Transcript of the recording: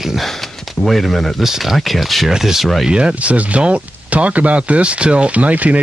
Wait a minute. I can't share this right yet. It says don't talk about this till 1980.